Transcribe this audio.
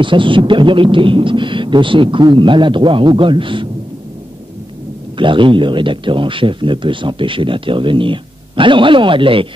Sa supériorité de ses coups maladroits au golf. Clary, le rédacteur en chef, ne peut s'empêcher d'intervenir. Allons, allons, Hadley,